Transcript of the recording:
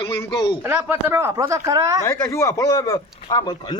હું એમ કહું. એટલે પણ તમે વાપરો તો ખરા. નહીં કશું વાપરો આ.